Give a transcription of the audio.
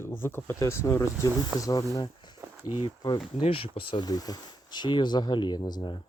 Викопати весною, розділити заодне і пониже посадити, чи взагалі, я не знаю.